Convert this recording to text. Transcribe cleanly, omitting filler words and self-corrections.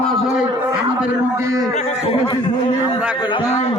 মহাশয় আমাদের মধ্যে উপস্থিত হয়েছেন। তাই।